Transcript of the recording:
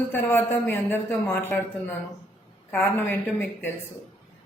తర్వాత మీ అందరితో మాట్లాడుతున్నాను. కారణం ఏంటో మీకు తెలుసు.